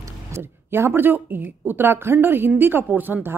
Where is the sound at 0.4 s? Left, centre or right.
Right.